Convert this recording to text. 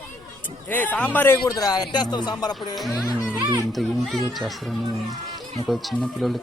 ఏ సాంబార్ వేయకూడదురా, ఎట్టేస్తావు సాంబార్ అప్పుడే. నేను వీళ్ళు ఇంత యూనిటీగా చేస్తారని నాకు చిన్న పిల్లలకి.